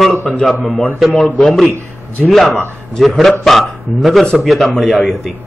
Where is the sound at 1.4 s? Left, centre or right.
Centre.